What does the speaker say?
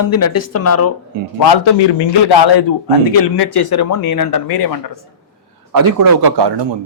మంది నటిస్తున్నారు, వాళ్ళతో మీరు మింగిల్ కాలేదు, అందుకే ఎలిమినేట్ చేశారేమో నేనంటాను. మీరేమంటారు సార్? అది కూడా ఒక కారణం ఉంది.